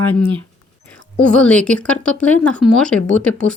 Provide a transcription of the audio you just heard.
У великих картоплинах може бути пустота.